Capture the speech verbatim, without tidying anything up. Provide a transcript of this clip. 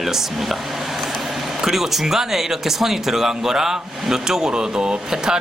달렸습니다. 그리고 중간에 이렇게 선이 들어간 거랑 이쪽으로도 petal.